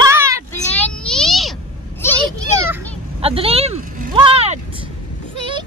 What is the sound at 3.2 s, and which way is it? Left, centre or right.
Vehicle, centre.